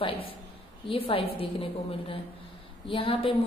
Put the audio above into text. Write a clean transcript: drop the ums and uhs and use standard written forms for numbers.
5, ये 5 देखने को मिल रहा है। यहाँ पे।